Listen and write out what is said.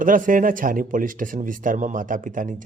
વડોદરા શહેરના છાની police station વિસ્તારમાં માતા પિતાની.